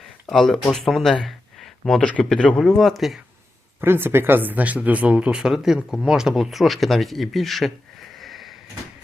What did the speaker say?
Але основне можна трошки підрегулювати. В принципі, якраз знайшли до золоту серединку, можна було трошки навіть і більше.